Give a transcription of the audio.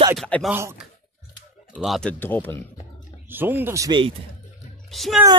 Tuiter uit mijn hok. Laat het droppen. Zonder zweten. Smeur!